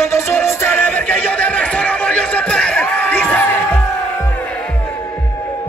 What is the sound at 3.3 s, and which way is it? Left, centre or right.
Music, left.